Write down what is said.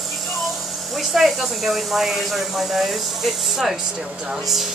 We say it doesn't go in my ears or in my nose, it so still does.